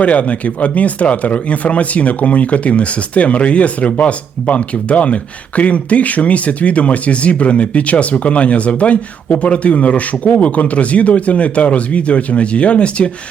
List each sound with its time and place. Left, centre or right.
0.0 s speech: left